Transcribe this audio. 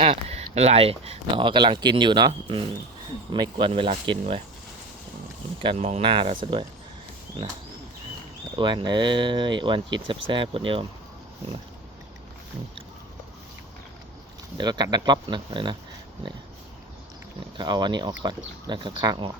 อะไรอ๋อกำลังกินอยู่เนาะ ไม่กวนเวลากินเว้ย มีการมองหน้าเราซะด้วย นะ อ้วนเอ้ยอ้วนกินแซ่บๆคุณโยมนะ เดี๋ยวก็กัดดังกรอบนะเลยนะนี่ เขาเอาอันนี้ออกก่อนด้านข้างๆออก